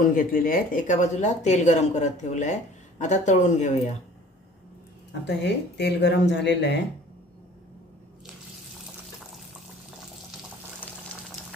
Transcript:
घेतलेले आहेत. एका बाजूला तेल गरम करत ठेवलं आहे. आता तळून घेऊया. आता हे तेल गरम झालेलं आहे.